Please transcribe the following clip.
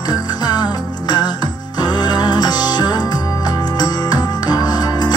A clown, I put on a show.